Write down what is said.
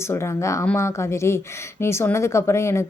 சொல்கிறாங்க. ஆமாம் காவேரி, நீ சொன்னதுக்கப்புறம் எனக்கு.